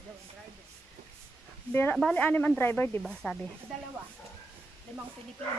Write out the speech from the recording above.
Bali, anim ang driver, di ba? Sabi. Dalawa. Limang Pilipino.